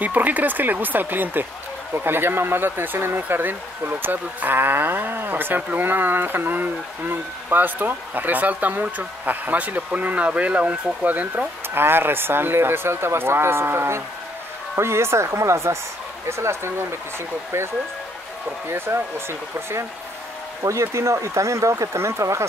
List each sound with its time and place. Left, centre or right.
0.0 s speech: right
11.8 s speech: right
18.7 s speech: right
20.6 s speech: right